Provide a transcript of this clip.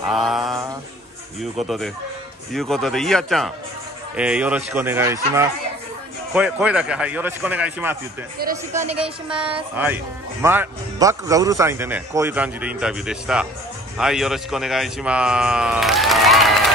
あー、いうことで、いやちゃん、よろしくお願いします。声だけ、はい、よろしくお願いします言って。よろしくお願いします。はい、バックがうるさいんでね、こういう感じでインタビューでした。はい、よろしくお願いします。